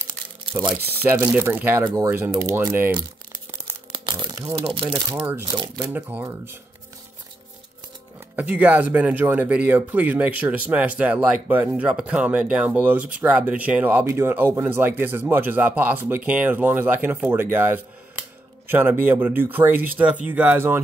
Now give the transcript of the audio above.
Put like 7 different categories into one name. All right, don't bend the cards. Don't bend the cards. If you guys have been enjoying the video, please make sure to smash that like button, drop a comment down below, subscribe to the channel. I'll be doing openings like this as much as I possibly can, as long as I can afford it, guys. I'm trying to be able to do crazy stuff for you guys on